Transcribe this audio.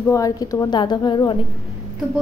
আর কি তোমার দাদা ভাইয়েরও অনেক। তো।